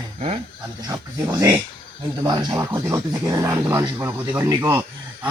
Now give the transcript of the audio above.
আমি তো সবকিছু বুঝি, কিন্তু মানুষ আমার ক্ষতি করতেছে কিনা না, আমি তো মানুষের কোনো ক্ষতি করিনি গো।